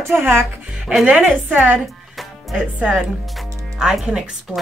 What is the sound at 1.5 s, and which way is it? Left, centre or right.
Speech, right.